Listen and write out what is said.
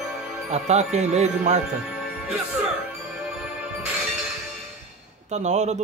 Ataquem Lady Martha. Yes, sir. Tá na hora do